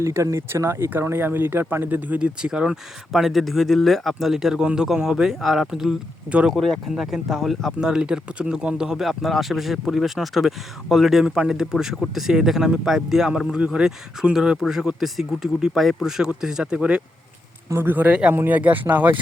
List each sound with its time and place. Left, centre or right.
0.0 s speech: right
1.1 s speech: right
1.9 s speech: right
2.1 s speech: right
3.1 s speech: centre
6.2 s speech: right
6.5 s speech: centre
6.9 s speech: centre
16.7 s speech: right
17.7 s speech: right
18.1 s speech: right